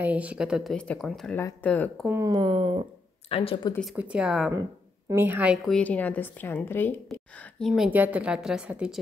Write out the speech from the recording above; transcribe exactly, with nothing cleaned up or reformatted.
Și că totul este controlat. Cum a început discuția Mihai cu Irina despre Andrei, imediat l-a trasat.